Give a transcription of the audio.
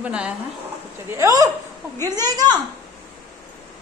बनाया है। तो चलिए, ओ गिर जाएगा।